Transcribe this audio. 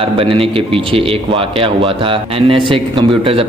बनने के पीछे एक वाकया हुआ था। NSA के कंप्यूटर्स।